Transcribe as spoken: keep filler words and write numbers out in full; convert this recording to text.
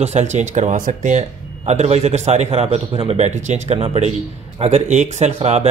दो cell change करवा सकते हैं। अदरवाइज़ अगर सारे ख़राब है तो फिर हमें बैटरी चेंज करना पड़ेगी। अगर एक सेल ख़राब है।